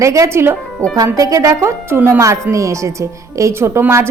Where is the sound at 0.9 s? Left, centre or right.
Right.